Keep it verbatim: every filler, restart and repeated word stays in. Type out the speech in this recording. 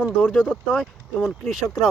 ধৈর্য ধরতে হয়, তেমন কৃষকরাও।